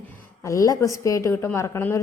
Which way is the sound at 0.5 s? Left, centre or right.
Left.